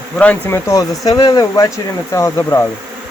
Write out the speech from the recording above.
Вранці ми того заселили, ввечері ми цього забрали.